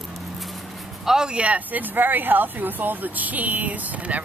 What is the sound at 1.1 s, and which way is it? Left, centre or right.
A woman's voice, centre.